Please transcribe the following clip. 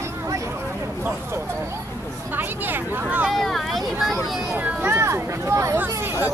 买一点。 아이만이에요.